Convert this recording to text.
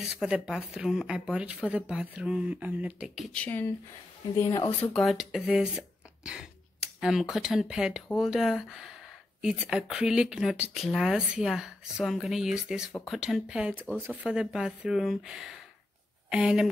This is for the bathroom. I bought it for the bathroom, not the kitchen. And then I also got this cotton pad holder. It's acrylic, not glass. Yeah, so I'm gonna use this for cotton pads, also for the bathroom. And I'm